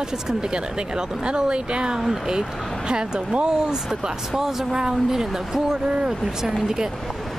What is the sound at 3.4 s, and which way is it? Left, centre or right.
Speech, right.